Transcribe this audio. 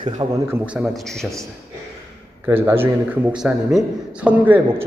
그 학원을 그 목사님한테 주셨어요. 그래서 나중에는 그 목사님이 선교의 목적.